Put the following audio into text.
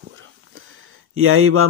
Y ahí va.